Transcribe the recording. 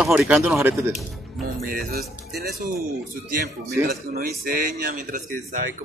Fabricando unos aretes de esos? No, mire, eso tiene su tiempo, mientras que uno diseña, mientras que sabe cómo.